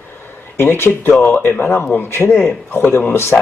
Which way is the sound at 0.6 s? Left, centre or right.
Left.